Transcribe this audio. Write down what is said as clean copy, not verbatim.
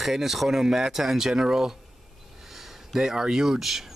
Genus Gonometa in general, they are huge.